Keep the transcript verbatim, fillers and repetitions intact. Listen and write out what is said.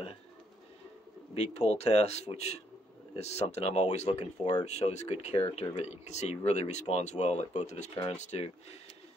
Beak pull test, which is something I'm always looking for. It shows good character, but you can see he really responds well like both of his parents do.